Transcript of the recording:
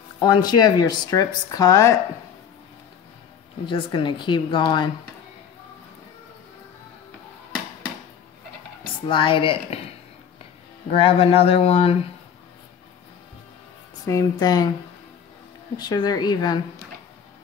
Once you have your strips cut, you're just going to keep going. Slide it. Grab another one. Same thing. Make sure they're even.